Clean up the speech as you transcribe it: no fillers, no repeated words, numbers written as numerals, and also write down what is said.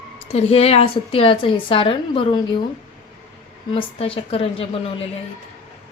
तर हे असं तिळाचं हे सारण भरून घेऊन मस्त अशा करंज्या बनवलेल्या आहेत.